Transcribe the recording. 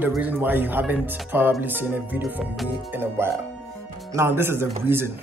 The reason why you haven't probably seen a video from me in a while. Now, this is the reason.